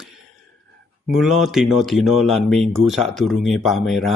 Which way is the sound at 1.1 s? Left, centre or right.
Centre.